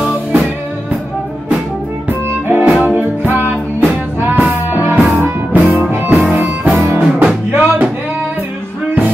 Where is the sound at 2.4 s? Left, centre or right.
Right.